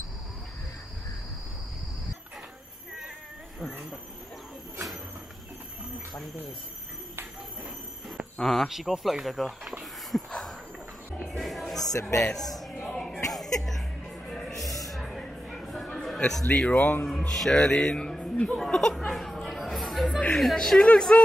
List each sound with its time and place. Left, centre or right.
8.4 s speech: centre
8.6 s speech: centre
10.1 s a sound: centre
11.3 s music: centre
11.8 s speech: left
12.8 s a sound: centre
13.3 s music: centre
15.6 s a sound: centre
16.4 s speech: left
17.1 s speech: centre
18.3 s a sound: left
18.6 s chatter: centre
20.5 s speech: centre